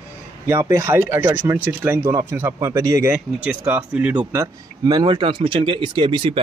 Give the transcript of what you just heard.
यहाँ पे height adjustment, seat Kline दोनों ऑप्शन आपको यहाँ पे दिए गए। नीचे इसका fuel lid opener, manual transmission के इसके ABC।